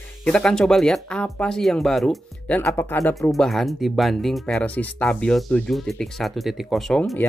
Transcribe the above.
Kita akan coba lihat apa sih yang baru dan apakah ada perubahan dibanding versi stabil 7.1.0 ya.